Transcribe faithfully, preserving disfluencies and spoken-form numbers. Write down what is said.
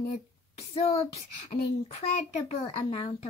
It absorbs an incredible amount of